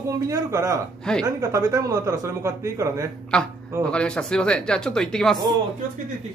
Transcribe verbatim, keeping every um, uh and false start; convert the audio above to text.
コンビニあるから、はい、何か食べたいものあったらそれも買っていいからね。あ、わかりました。すいません。じゃあちょっと行ってきます。お、気をつけて行って。